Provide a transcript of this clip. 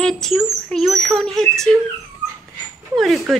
Head too? Are you a conehead too? What a good